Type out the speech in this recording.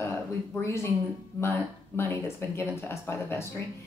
We're using money that's been given to us by the vestry.